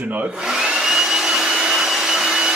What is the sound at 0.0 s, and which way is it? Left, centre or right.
Speech, right.